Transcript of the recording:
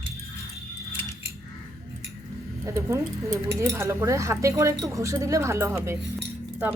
দেখুন, লেবু দিয়ে ভালো করে হাতে করে একটু ঘষে দিলে ভালো হবে। তো।